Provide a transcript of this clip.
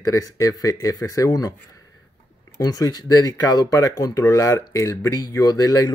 3F FC1. Un switch dedicado para controlar el brillo de la iluminación.